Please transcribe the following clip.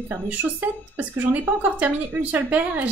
Faire des chaussettes parce que j'en ai pas encore terminé une seule paire.